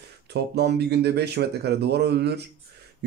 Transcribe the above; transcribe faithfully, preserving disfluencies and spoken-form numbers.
Toplam bir günde beş metrekare duvar örülür.